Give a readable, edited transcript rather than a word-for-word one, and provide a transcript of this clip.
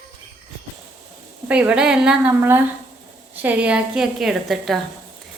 അപ്പോൾ ഇവിടെയെല്ലാം നമ്മൾ ശരിയാക്കിയൊക്കെ എടുത്തിട്ടാ.